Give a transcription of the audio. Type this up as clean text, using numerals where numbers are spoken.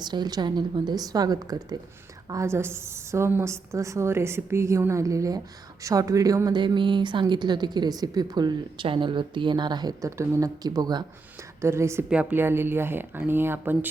Style चॅनलमध्ये स्वागत करते. आज असं मस्त असं रेसिपी घेऊन आलेली आहे. शॉर्ट व्हिडिओमध्ये मी सांगितलं होते की रेसिपी फुल चॅनलवरती येणार आहे, तर तुम्ही नक्की बघा. तर रेसिपी आपली आलेली आहे आणि आपण.